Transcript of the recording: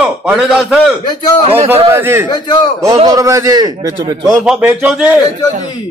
9.75। बेचो। 200 रुपए जी। बेचो। 200 रुपए जी। बेचो, बेचो। 200 बेचो जी। बेचो जी।